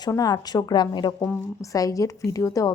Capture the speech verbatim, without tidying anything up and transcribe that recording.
না আটশো গ্রাম এরকম সাইজের ভিডিওতে।